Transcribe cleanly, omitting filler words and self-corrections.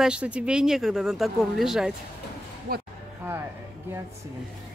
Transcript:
Что тебе и некогда на таком лежать. Вот, гиацинт.